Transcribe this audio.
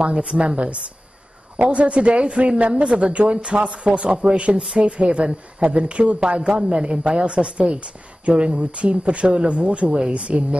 Among its members. Also today, three members of the Joint Task Force Operation Safe Haven have been killed by gunmen in Bayelsa State during routine patrol of waterways in